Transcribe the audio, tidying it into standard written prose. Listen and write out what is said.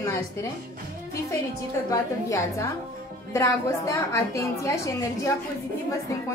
Naștere. Fii fericită toată viața. Dragostea, atenția și energia pozitivă sunt în